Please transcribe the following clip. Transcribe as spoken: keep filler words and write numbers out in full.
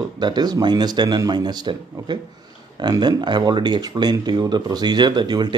That is minus ten and minus ten. Okay, and then I have already explained to you the procedure that you will take.